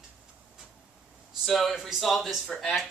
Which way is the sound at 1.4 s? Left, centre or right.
Centre.